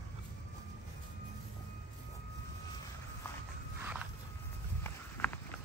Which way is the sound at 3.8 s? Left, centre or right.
Centre.